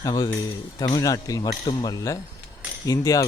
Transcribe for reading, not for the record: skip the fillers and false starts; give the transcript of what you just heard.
நமது தமிழ்நாட்டில் மட்டுமல்ல, இந்தியா.